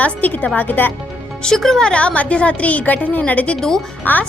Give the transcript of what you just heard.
ಸ್ಥಗಿತವಾಗಿದೆ. ಶುಕ್ರವಾರ ಮಧ್ಯರಾತ್ರಿ ಈ ಘಟನೆ ನಡೆದಿದ್ದು, ಆ